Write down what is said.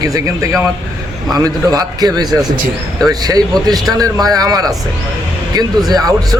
যেখান থেকে আমি দুটো ভাত খেয়ে বেঁচে আছি, তবে সেই প্রতিষ্ঠানের মায়া আমার আছে, কিন্তু যে আউটসোর্স।